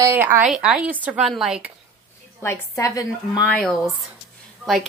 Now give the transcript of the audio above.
I used to run like 7 miles like